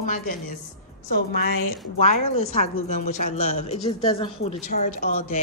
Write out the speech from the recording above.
Oh my goodness. So my wireless hot glue gun, which I love, it just doesn't hold a charge all day.